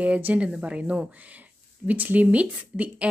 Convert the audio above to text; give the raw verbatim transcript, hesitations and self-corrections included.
Agent എന്ന് പറയുന്നു, which limits the.